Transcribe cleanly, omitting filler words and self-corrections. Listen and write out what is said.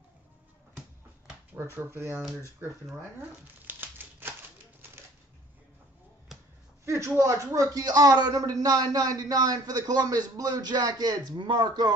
Retro for the Islanders, Griffin Reinhart. Future Watch rookie auto number to 999 for the Columbus Blue Jackets, Marco.